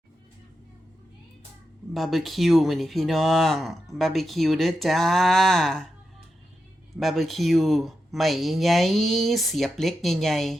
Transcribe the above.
บาร์บีคิวมื้อนี้พี่น้อง บาร์บีคิวเด้อจ้า บาร์บีคิวไม้ใหญ่ๆเสียบเหล็กใหญ่ๆ